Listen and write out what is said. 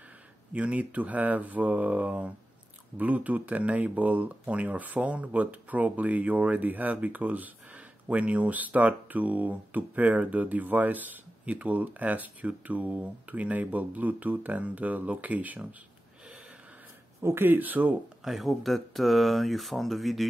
You need to have Bluetooth enabled on your phone, but probably you already have, because when you start to pair the device, it will ask you to enable Bluetooth and locations. Okay, so I hope that you found the video